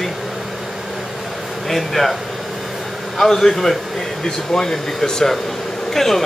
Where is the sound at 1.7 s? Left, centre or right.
Centre.